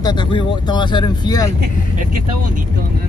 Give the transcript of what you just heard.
Te voy a ser infiel. Es que está bonito, ¿no?